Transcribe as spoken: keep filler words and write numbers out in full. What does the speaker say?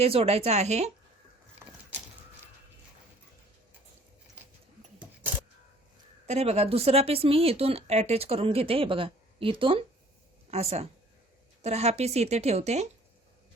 जोडायचा आहे. तर हे बघा, दुसरा पीस मी इथून अटॅच करून घेते. हे बघा, इथून असा. तर हा पीस इथे ठेवते.